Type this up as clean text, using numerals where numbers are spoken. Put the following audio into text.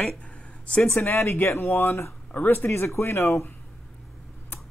Cincinnati getting one. Aristides Aquino.